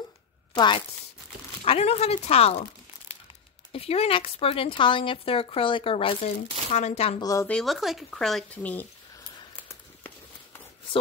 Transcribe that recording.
but I don't know how to tell. If you're an expert in telling if they're acrylic or resin, comment down below. They look like acrylic to me. So